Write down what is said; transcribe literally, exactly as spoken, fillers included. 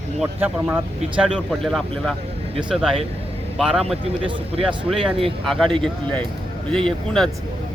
मोठ्या प्रमाणात पिछाडीवर पडलेला आपल्याला दिसत आहे. बारामतीमध्ये सुप्रिया सुळे यांनी आघाडी घेतलेली आहे. म्हणजे एकूणच.